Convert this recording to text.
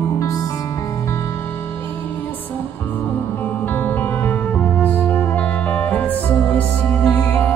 И не сомкнуть кольцо седых.